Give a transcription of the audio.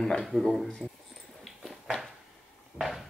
MacBook or.